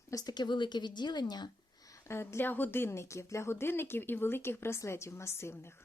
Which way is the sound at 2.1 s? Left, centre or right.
Left.